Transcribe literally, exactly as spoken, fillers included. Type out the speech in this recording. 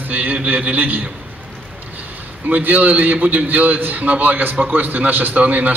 Или религии. Мы делали и будем делать на благо спокойствия нашей страны и нашей.